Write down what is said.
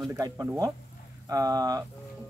வந்து கைட் பண்ணுவோம்.